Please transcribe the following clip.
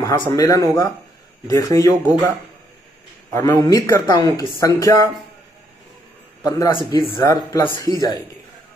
महासम्मेलन होगा, देखने योग्य होगा और मैं उम्मीद करता हूं कि संख्या 15 से 20 हजार प्लस ही जाएगी।